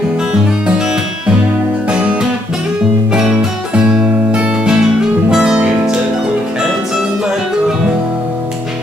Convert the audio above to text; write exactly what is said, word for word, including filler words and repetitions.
อยากจะควงแขนเธอมากอด